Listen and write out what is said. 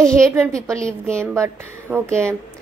I hate when people leave game, but okay.